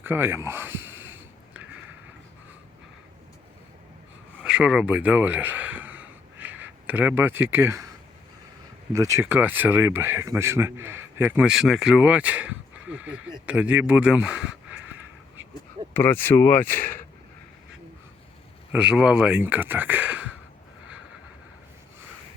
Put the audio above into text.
Чекаємо. Що робити, да, Валер? Треба тільки дочекатися риби. Як почне клювати, тоді будемо працювати жвавенько так.